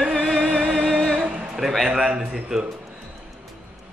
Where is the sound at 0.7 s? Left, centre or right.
Centre.